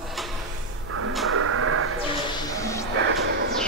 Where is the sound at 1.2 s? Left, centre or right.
Right.